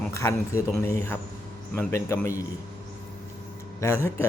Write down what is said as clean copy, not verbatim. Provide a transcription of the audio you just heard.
ำคัญคือตรงนี้ครับ มันเป็นกำมะหยี่ แล้วถ้าเกิด